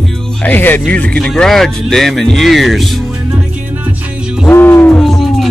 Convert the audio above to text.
I ain't had music in the garage in damn years. Woo!